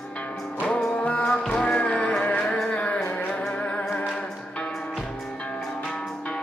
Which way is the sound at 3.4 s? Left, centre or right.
Left.